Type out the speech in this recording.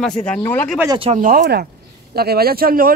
Maceta, no la que vaya echando ahora. La que vaya echando ahora.